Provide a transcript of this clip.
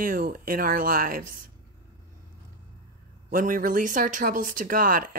New in our lives. When we release our troubles to God